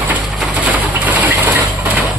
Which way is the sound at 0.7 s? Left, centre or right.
Right.